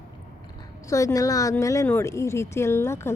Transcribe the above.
So ಇದನ್ನೆಲ್ಲ ಆದಮೇಲೆ ನೋಡಿ ಈ ರೀತಿ ಎಲ್ಲ.